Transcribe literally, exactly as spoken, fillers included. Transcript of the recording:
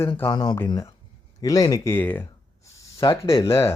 பேரும் காணோம் அப்படின்னு. இல்லை, இன்னைக்கு சாட்டர்டே இல்லை.